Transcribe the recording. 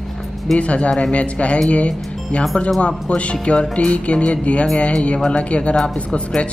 20,000 mAh का है ये। यहाँ पर जो आपको सिक्योरिटी के लिए दिया गया है ये वाला कि अगर आप इसको स्क्रैच